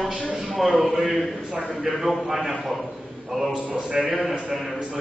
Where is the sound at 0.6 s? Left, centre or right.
Centre.